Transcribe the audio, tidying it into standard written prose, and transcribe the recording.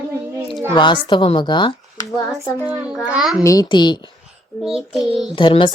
వాస్తవముగా వాస్తవంగా నీతి నీతి ధర్మ.